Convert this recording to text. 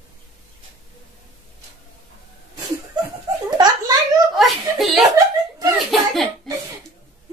डर लाग्यो।